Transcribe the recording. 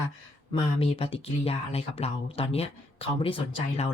มามีปฏิกิริยาอะไรกับเรา ตอนเนี้ยเขาไม่ได้สนใจเรา